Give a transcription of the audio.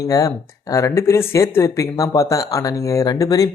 நீங்கள் ரெண்டு பேரையும் சேர்த்து வைப்பீங்கன்னு தான் பார்த்தேன். ஆனால் நீங்கள் ரெண்டு பேரையும்.